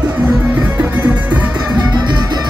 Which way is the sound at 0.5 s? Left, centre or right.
Centre.